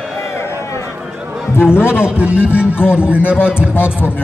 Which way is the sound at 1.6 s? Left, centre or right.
Left.